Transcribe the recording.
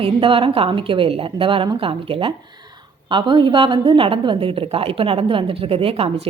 இந்த வாரம் காமிக்கவே இல்லை, இந்த வாரமும் காமிக்கலை. அப்போ இவா வந்து நடந்து வந்துக்கிட்டு இருக்கா. இப்போ நடந்து வந்துட்டு இருக்கிறதே காமிச்சு.